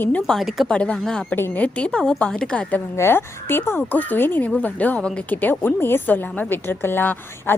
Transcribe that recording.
இன்னும் பாதிக்கப்படுவாங்க அப்படின்னு தீபாவை பாதுகாத்தவங்க தீபாவுக்கும் சுயநினைவு வந்து அவங்க கிட்ட உண்மையை சொல்லாம விட்டுருக்கலாம்.